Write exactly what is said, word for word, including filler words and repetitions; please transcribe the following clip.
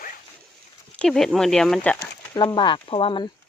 เก็บเห็ดมือเดียวมันจะลำบาก เพราะว่ามัน